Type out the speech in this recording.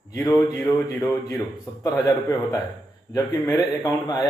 0000 70,000 रुपये होता है, जबकि मेरे अकाउंट में आया।